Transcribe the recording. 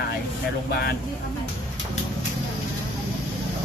ายในโรงพยาบาล